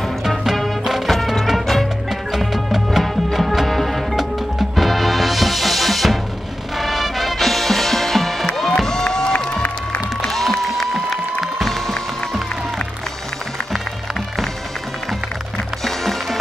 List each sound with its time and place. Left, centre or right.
0.3 s music: centre
1.1 s music: centre
2.0 s music: centre
8.7 s music: centre
10.3 s music: centre
15.8 s music: centre